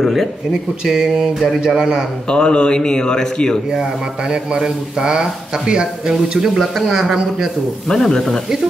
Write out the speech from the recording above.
Lihat. Ini kucing dari jalanan. Oh, lo ini lo rescue. Ya, matanya kemarin buta, tapi yang lucunya belah tengah rambutnya tuh. Mana belah tengah? Itu.